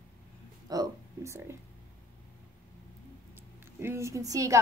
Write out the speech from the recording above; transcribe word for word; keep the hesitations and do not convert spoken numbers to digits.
Oh, I'm sorry. And as you can see, it got